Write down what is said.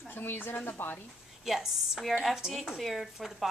Can we use it on the body? Yes, we are FDA cleared for the body.